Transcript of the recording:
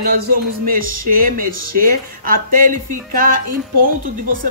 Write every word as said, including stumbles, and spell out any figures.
Nós vamos mexer, mexer, até ele ficar em ponto de você.